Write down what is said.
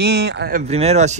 Primero así.